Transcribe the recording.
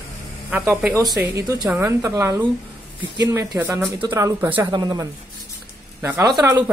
atau POC itu jangan terlalu bikin media tanam itu terlalu basah teman-teman. Nah, kalau terlalu